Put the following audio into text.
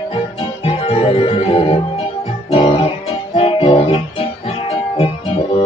(no speech)